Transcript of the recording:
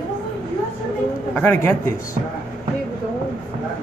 I gotta get this.